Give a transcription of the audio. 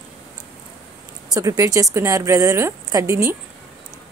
So prepare చేసుకున్నారు brother కడ్డీని.